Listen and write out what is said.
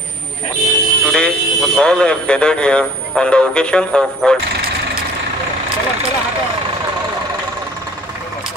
Today, we all have gathered here on the occasion of World.